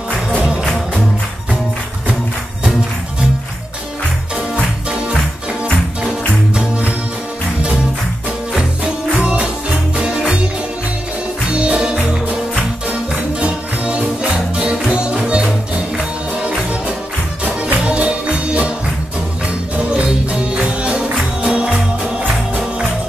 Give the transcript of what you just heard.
Es un gozo que viene del cielo, una cosa que no se engaña, qué alegría siento en mi alma.